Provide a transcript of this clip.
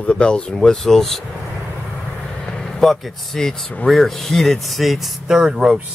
The bells and whistles, bucket seats, rear heated seats, third row